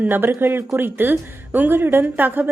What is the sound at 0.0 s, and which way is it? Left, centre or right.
A woman's voice, right.